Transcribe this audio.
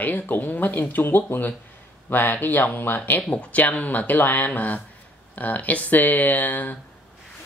Cũng made in Trung Quốc mọi người. Và cái dòng mà F100 mà cái loa mà SC.